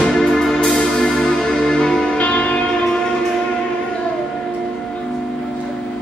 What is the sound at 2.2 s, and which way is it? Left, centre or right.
Music, left.